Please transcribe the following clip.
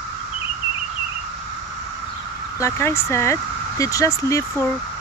Like I said, they just live for